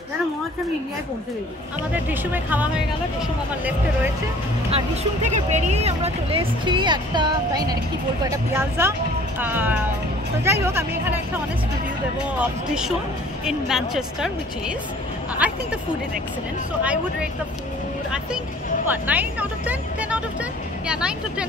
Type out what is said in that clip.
যেন মনে হচ্ছে আমি ইন্ডিয়ায় পৌঁছে গেছি। আমাদের ডিসুমে খাওয়া হয়ে গেল। ডিসুম আমার লেফটে রয়েছে। আর ডিসুম থেকে বেরিয়েই আমরা চলে এসেছি একটা, তাই না, কি বলবো, একটা পিয়াজা। তো যাই হোক, আমি এখানে একটা অনেস্ট রিভিউ দেবো of Dishoom in Manchester, which is, I think the food is excellent. So I would rate the food, I think, what, 9 out of 10, 10 out of 10? Yeah, 9 to 10.